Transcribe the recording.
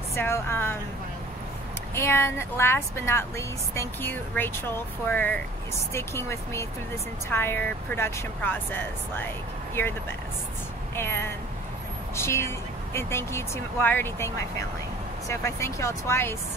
So, and last but not least, thank you, Raycheal, for sticking with me through this entire production process. Like, you're the best. And thank you to, well, I already thanked my family. So if I thank y'all twice,